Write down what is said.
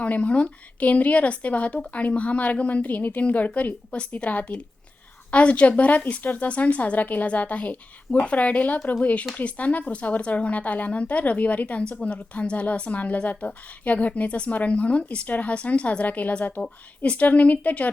पाहुणे म्हणून केंद्रीय रस्ते वाहतूक आणि महामार्ग मंत्री नितीन गडकरी उपस्थित राहतील. आज जगभरात ईस्टरचा सण साजरा केला जात आहे. गुड फ्रायडेला प्रभू येशू ख्रिस्तांना क्रुसावर चढवण्यात आल्यानंतर रविवारी त्यांचं पुनरुत्थान झालं असं मानलं जातं. या घटनेचं स्मरण म्हणून ईस्टर हा सण साजरा केला जातो. ईस्टरनिमित्त चर्च.